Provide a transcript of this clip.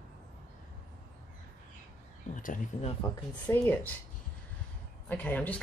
I don't even know if I can see it. Okay, I'm just